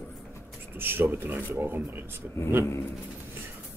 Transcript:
ちょっと調べてないんでわかんないですけどね。